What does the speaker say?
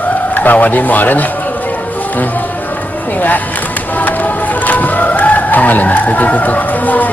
ฝากหวัดดีหมอด้วยนะ หนึ่งละ ต้องอะไรนะตึ๊ดตึ๊ดตึ๊ด